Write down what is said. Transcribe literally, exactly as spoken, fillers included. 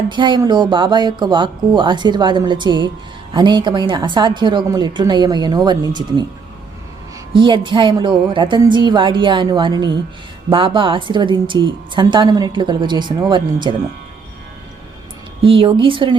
అధ్యాయములో బాబా యొక్క వాక్కు ఆశీర్వాదములచే అనేకమైన అసాధ్య రోగములు ఎట్లు నయమయ్యనో వర్ణించితిమి. ఈ అధ్యాయములో రతన్జీ వాడియా అను వానిని బాబా ఆశీర్వదించి సంతానమునెట్లు కలుగజేసునో వర్ణించెదము. ఈ యోగీశ్వరుని.